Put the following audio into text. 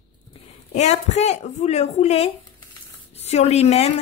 Et après, vous le roulez sur lui-même.